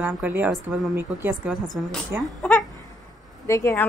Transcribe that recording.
प्रणाम कर लिया और उसके बाद मम्मी को किया, उसके बाद हस्बैंड को किया। देखिए।